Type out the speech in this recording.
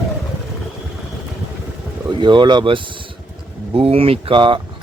YOLO bus, Bhoomika.